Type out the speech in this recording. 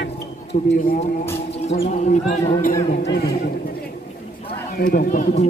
Tumira. Wala, rebound na Edong. Edong. Edong, pass to.